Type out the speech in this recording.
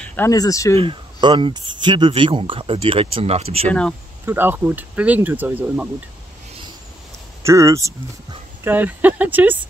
Dann ist es schön. Und viel Bewegung direkt nach dem Schwimmen. Genau, tut auch gut. Bewegen tut sowieso immer gut. Tschüss. Geil. Tschüss.